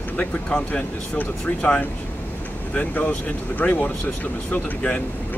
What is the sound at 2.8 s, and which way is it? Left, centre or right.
Speech, left.